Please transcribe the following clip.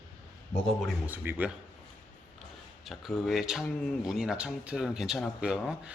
먹어버린 모습이고요. 자, 그 외에 창문이나 창틀은 괜찮았고요.